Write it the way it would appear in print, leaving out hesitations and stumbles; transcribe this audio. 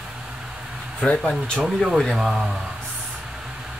フライパンに調味料を入れます。